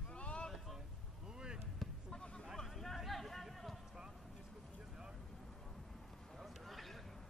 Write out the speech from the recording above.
Ruhig!